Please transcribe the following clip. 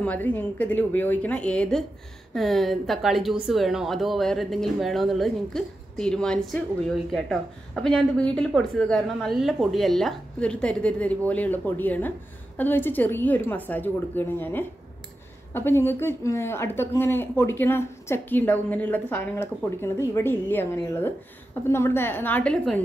മാതിരി നിങ്ങൾക്ക് ഇതിൽ ഉപയോഗിക്കണ ഏത് തക്കാളി ജ്യൂസ് വേണോ അതോ വേറെ എന്തെങ്കിലും വേണോ എന്നുള്ളത് നിങ്ങൾക്ക് തീരുമാനിച്ച് ഉപയോഗിക്കാം കേട്ടോ. അപ്പോൾ ഞാനിത് വീട്ടിൽ പൊടിച്ചത് കാരണം നല്ല പൊടിയല്ല, ഇതൊരു തരി തരി തരി പോലെയുള്ള പൊടിയാണ്. അത് വെച്ച് ചെറിയൊരു മസാജ് കൊടുക്കുകയാണ് ഞാൻ. അപ്പോൾ നിങ്ങൾക്ക് അടുത്തൊക്കെ ഇങ്ങനെ പൊടിക്കണ ചക്കി ഉണ്ടാവും, ഇങ്ങനെയുള്ള സാധനങ്ങളൊക്കെ പൊടിക്കണത്. ഇവിടെ ഇല്ല അങ്ങനെയുള്ളത്. അപ്പം നമ്മുടെ നാട്ടിലൊക്കെ ഉണ്ട്.